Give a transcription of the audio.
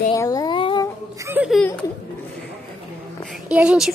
Dela. E a gente